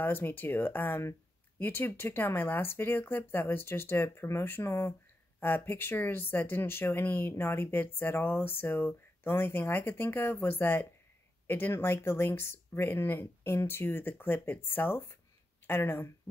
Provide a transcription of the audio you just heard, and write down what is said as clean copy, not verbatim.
Allows me to. YouTube took down my last video clip that was just a promotional pictures that didn't show any naughty bits at all, so the only thing I could think of was that it didn't like the links written into the clip itself. I don't know.